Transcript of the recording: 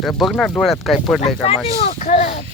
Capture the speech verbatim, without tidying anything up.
बघ ना डोळ्यात काय पडलंय का माझ्या. खरं.